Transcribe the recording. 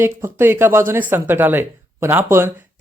फक्त एका बाजूने संकट आलंय, पण आपण.